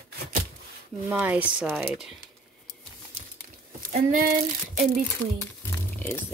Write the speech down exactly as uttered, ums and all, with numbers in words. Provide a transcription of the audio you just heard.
My side. And then in between is